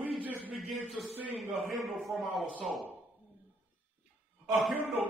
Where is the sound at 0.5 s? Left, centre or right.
Centre.